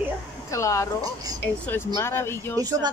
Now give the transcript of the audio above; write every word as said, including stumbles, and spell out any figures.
Claro, eso es maravilloso.